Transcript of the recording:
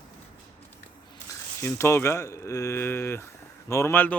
Şimdi Tolga normalde.